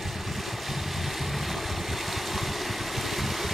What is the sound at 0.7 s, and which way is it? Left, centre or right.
Vehicle, centre.